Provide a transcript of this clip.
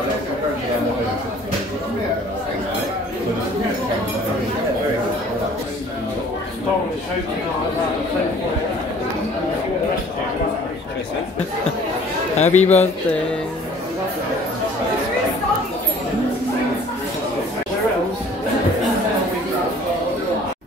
Happy birthday.